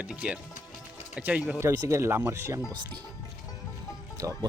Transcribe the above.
দিকে। আচ্ছা, এটা হচ্ছে গিয়ে লামারশিয়াং বস্তি। তো।